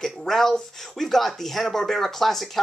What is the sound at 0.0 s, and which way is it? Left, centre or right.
Speech, centre.